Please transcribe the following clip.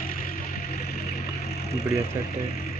बढ़िया सेट है।